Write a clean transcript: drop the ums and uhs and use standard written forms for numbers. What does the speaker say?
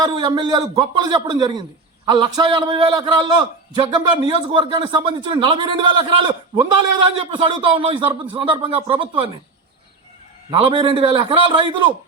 ఎమ్మెల్యేలు గొప్పలు చెప్పడం జరిగింది. ఆ 1,80,000 ఎకరాల్లో జగ్గంపేట నియోజకవర్గానికి సంబంధించిన 42,000 ఎకరాలు ఉందా లేదా అని చెప్పేసి అడుగుతా ఉన్నాం ఈ సందర్భంగా ప్రభుత్వాన్ని. 42,000 ఎకరాల రైతులు